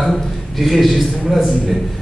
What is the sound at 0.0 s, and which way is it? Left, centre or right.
A man's voice, centre.